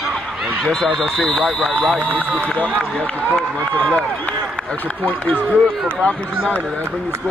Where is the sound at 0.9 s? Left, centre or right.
Centre.